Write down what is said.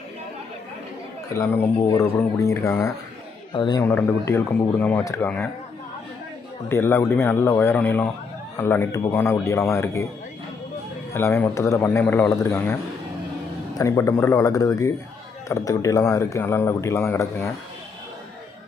எல்லாமே கொம்பு ஒவ்வொரு பிடுங்கு பிடுங்கியிருக்காங்க. அதுலேயும் ஒன்று ரெண்டு குட்டிகள் கொம்பு பிடுங்காமல் வச்சுருக்காங்க. குட்டி எல்லா குட்டியுமே நல்ல உயரம் நீளம் நல்லா நெட்டு போக்கான குட்டிகளாக தான் இருக்குது. எல்லாமே மொத்தத்தில் பண்ணை முறையில் வளர்த்துருக்காங்க. தனிப்பட்ட முறையில் வளர்க்குறதுக்கு தரத்து குட்டிகளாக தான் இருக்குது. நல்ல நல்ல குட்டிகளாக தான் கிடக்குங்க.